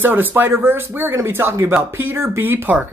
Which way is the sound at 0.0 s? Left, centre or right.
Right.